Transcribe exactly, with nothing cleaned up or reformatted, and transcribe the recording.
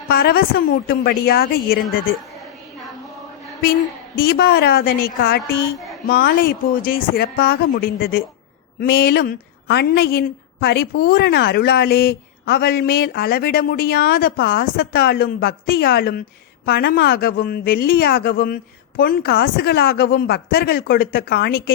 பரவசமூட்டும்படியாக இருந்தது. பின் தீபாராதனை காட்டி மாலை பூஜை சிறப்பாக முடிந்தது. மேலும் அன்னையின் பரிபூரண அருளாலே அவள் மேல் அளவிட முடியாத பாசத்தாலும் பக்தியாலும் பணமாகவும் வெள்ளியாகவும் பொன் காசுகளாகவும் பக்தர்கள் கொடுத்த காணிக்கை.